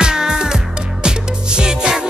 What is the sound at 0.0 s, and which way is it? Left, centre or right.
Music, centre.